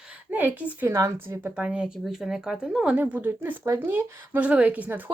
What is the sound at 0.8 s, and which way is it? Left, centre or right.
Speech, right.